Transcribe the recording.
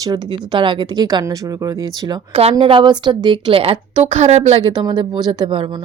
দিদি তো তার আগে থেকেই কান্না শুরু করে দিয়েছিল। কান্নার আওয়াজটা দেখলে এত খারাপ লাগে তোমাদের বোঝাতে পারবো না।